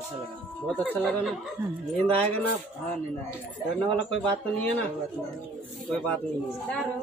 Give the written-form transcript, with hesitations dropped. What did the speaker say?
बहुत अच्छा लगा ना? नींद आएगा ना? हाँ, नींद आएगा। डरने वाला कोई बात तो नहीं है ना? कोई बात नहीं है।